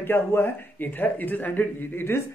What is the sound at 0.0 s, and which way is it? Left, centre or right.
Speech, left.